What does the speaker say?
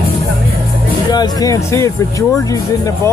You guys can't see it, but Georgie's in the bar.